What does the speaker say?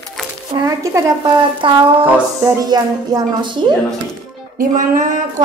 Nah, kita dapat kaos dari Yanoshi. Yanoshi. Di mana